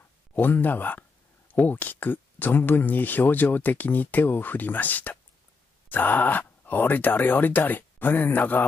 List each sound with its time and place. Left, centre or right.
0.4 s speech: left